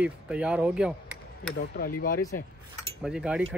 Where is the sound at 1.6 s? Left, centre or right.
Left.